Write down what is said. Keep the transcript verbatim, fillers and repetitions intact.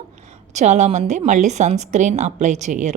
చాలామంది మళ్ళీ sun screen apply చేయరు.